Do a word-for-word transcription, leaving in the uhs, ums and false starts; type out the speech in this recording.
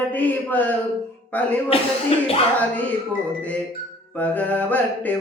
ప- పని ఒకటి పారిపోతే పగబట్టే.